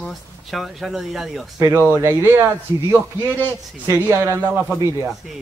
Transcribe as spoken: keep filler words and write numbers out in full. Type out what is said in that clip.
Ya, ya lo dirá Dios. Pero la idea, si Dios quiere, Sí. sería agrandar la familia. Sí.